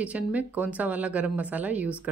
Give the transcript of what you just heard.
Kitchen में कौन सा वाला गरम मसाला यूज़ कर।